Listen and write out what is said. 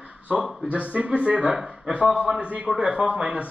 So we just simply say that f of 1 is equal to f of minus